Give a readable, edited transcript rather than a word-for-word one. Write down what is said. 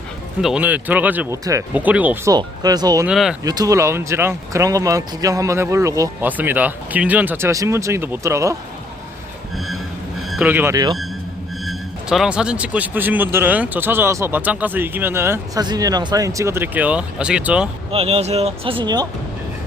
근데 오늘 들어가지 못해. 목걸이가 없어. 그래서 오늘은 유튜브 라운지랑 그런 것만 구경 한번 해보려고 왔습니다. 김지원 자체가 신분증이도 못 들어가? 그러게 말이에요. 저랑 사진 찍고 싶으신 분들은 저 찾아와서 맞짱 가서 이기면은 사진이랑 사인 찍어드릴게요. 아시겠죠? 아, 안녕하세요. 사진이요?